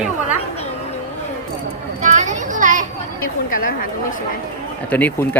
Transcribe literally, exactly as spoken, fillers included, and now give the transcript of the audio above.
จานนี่คืออะไร ที่คูณกันแล้วหารตรงนี้ใช่ไหม อ่ะตัวนี้คูณกัน